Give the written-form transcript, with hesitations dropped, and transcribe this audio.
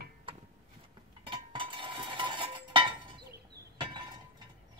(no speech)